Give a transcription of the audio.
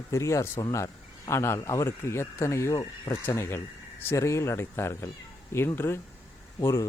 பெரியார் சொன்னார். ஆனால் அவருக்கு எத்தனையோ பிரச்சனைகள், சிறையில் அடைத்தார்கள். இன்று ஒரு